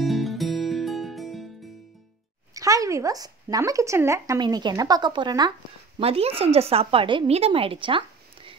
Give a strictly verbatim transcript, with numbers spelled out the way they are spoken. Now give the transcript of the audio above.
Hi viewers, நம்ம கிச்சனில் நம்ம இன்றைக்கி என்ன பார்க்க போகிறோன்னா, மதியம் செஞ்ச சாப்பாடு மீதமாயிடுச்சா?